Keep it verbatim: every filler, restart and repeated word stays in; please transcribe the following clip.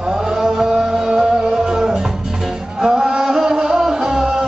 Ah, ah, ah.